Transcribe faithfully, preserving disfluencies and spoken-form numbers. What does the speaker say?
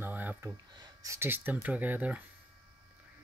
Now I have to stitch them together.